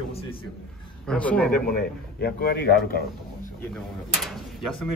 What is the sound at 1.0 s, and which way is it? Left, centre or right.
Speech, centre.